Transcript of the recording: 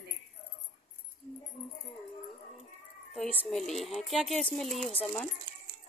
तो इसमें लिए हैं, क्या क्या इसमें लिए हो सामान?